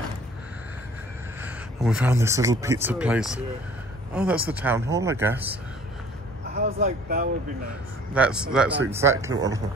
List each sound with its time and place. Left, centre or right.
1.4 s speech: centre
6.5 s speech: right
8.1 s speech: centre